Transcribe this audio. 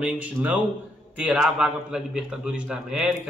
Não terá vaga pela Libertadores da América.